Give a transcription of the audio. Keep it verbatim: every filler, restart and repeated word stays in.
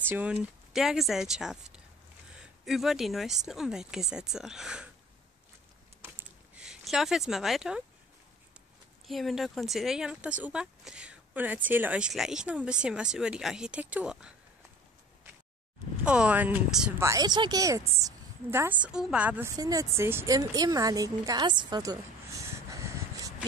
Der Gesellschaft über die neuesten Umweltgesetze. Ich laufe jetzt mal weiter. Hier im Hintergrund seht ihr ja noch das U B A und erzähle euch gleich noch ein bisschen was über die Architektur. Und weiter geht's. Das U B A befindet sich im ehemaligen Gasviertel.